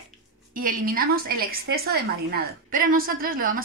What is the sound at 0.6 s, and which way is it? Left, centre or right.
A woman's voice, right.